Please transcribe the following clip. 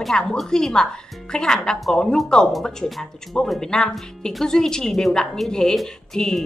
Khách hàng mỗi khi mà khách hàng đang có nhu cầu muốn vận chuyển hàng từ Trung Quốc về Việt Nam thì cứ duy trì đều đặn như thế thì.